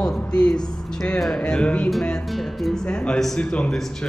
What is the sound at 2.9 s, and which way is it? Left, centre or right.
Speech, centre.